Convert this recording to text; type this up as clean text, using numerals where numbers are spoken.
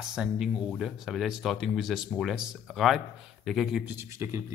Ascending order, savedir starting with the smallest, right? Lekel ki pli tipti, lekel pli